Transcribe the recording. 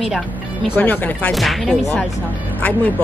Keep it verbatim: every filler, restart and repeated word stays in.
Mira, mi salsa. Coño, que le falta Mira mi jugo. salsa. Hay muy poco.